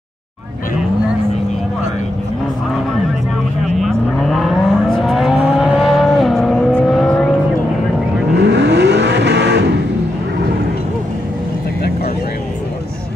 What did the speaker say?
I think that car's ran before.